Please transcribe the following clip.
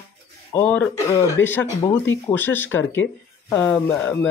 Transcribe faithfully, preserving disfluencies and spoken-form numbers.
और बेशक बहुत ही कोशिश करके।